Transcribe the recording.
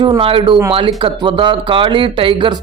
ನಾಯ್ಡು ಮಾಲೀಕತ್ವದ ಕಾಳಿ ಟೈಗರ್ಸ್.